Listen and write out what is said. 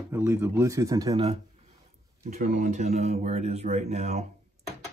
I'll leave the Bluetooth antenna, internal antenna where it is right now.